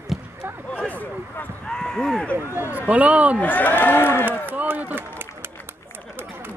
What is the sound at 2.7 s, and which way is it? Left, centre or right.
Speech, right.